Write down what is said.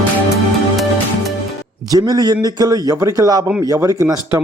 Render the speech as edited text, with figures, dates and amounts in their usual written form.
జమిలి ఎన్నికలు ఎవరికి లాభం, ఎవరికి నష్టం?